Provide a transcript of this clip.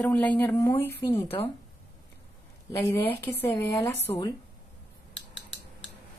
Un liner muy finito. La idea es que se vea el azul.